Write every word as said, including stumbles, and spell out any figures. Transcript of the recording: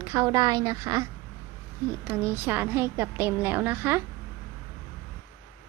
เข้าได้นะคะ นี่ตอนนี้ชาร์จให้เกือบเต็มแล้วนะคะ